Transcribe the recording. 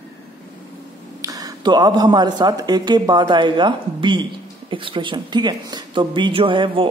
तो अब हमारे साथ ए के बाद आएगा बी एक्सप्रेशन, ठीक है। तो बी जो है वो